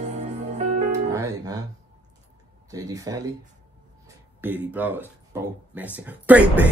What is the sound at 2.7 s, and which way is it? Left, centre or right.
Speech, centre.